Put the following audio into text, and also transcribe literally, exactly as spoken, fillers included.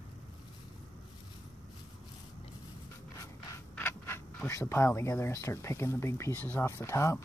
Push the pile together and start picking the big pieces off the top.